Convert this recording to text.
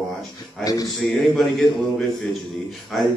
Watch. I didn't see anybody getting a little bit fidgety. I didn't.